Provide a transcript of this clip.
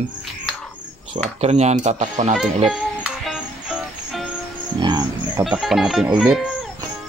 So after nyan, tatakpan natin ulit. Yan, tatakpan natin ulit.